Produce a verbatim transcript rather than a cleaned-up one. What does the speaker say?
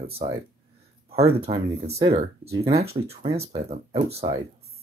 Outside. Part of the time you need to consider is you can actually transplant them outside.